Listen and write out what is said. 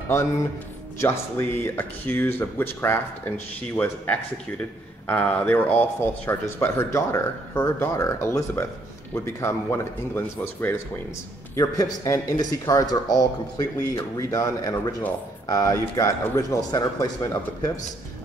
Unjustly accused of witchcraft, and she was executed. They were all false charges, but her daughter, Elizabeth, would become one of England's most greatest queens. Your pips and indice cards are all completely redone and original. You've got original center placement of the pips.